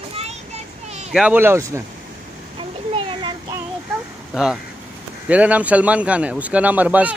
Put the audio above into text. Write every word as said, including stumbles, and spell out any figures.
क्या बोला उसने? आंटी, मेरा नाम क्या है तो? हाँ, तेरा नाम सलमान खान है, उसका नाम अरबाज।